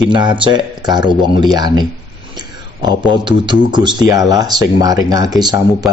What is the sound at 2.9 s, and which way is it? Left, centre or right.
Speech, centre.